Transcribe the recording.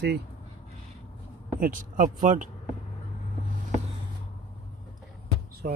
See, it's upward. So